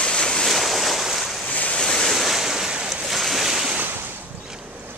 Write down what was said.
(no speech)